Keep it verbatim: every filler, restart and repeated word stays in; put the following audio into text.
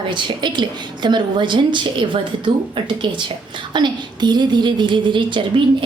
છે, એટલે તમારું વજન છે એ વધતું અટકે છે અને ધીરે ધીરે ધીરે ધીરે ચરબી.